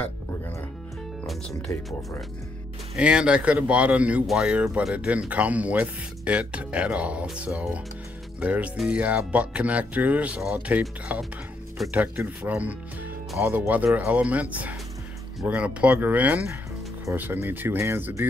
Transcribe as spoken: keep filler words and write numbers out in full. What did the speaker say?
We're gonna run some tape over it. And I could have bought a new wire, but it didn't come with it at all. So there's the uh, butt connectors all taped up, protected from all the weather elements. We're gonna plug her in. Of course, I need two hands to do